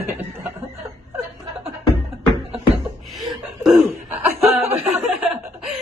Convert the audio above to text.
Boo!